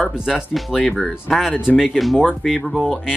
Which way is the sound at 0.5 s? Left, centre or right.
Centre.